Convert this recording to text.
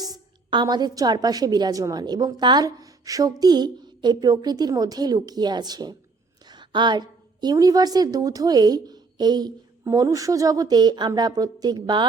আমাদের চারপাশে বিরাজমান এবং তার শক্তি এই প্রকৃতির মধ্যে লুকিয়ে আছে। আর ইউনিভার্সের দূত হয়েই এই মনুষ্য জগতে আমরা প্রত্যেকবার।